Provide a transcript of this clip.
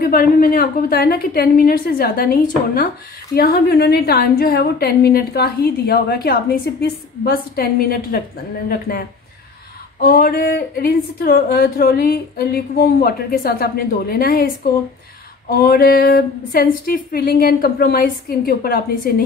के बारे में मैंने आपको बताया ना कि 10 मिनट से ज़्यादा नहीं छोड़ना। यहाँ भी उन्होंने टाइम जो है वो 10 मिनट का ही दिया हुआ है कि आपने इसे बस 10 मिनट रखना है। और rinse thoroughly lukewarm water के साथ आपने धो लेना है इसको। और sensitive peeling and compromise skin के ऊपर आपने इसे नहीं।